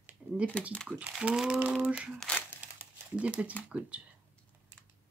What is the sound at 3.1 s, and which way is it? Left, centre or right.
Speech, centre.